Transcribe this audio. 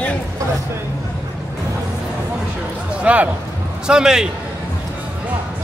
Sam! Sammy!